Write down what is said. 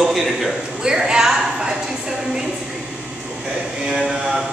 Located here? We're at 527 Main Street. Okay, and